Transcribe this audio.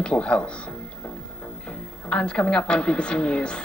Mental health. And coming up on BBC News.